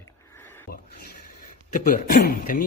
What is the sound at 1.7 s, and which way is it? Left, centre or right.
Speech, left.